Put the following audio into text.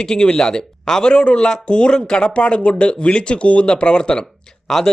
ഇല്ലാതെ അവരോടുള്ള കൂറും കടപ്പാടും കൊണ്ട് വിളിച്ചു കൂവുന്ന പ്രവർത്തനം അത്.